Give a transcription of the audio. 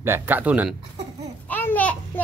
Lah, gak tunen. Enek.